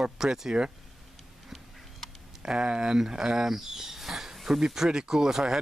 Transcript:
Prettier. And it would be pretty cool if I had